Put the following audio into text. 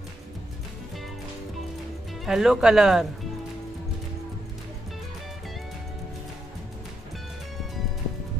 Yellow color.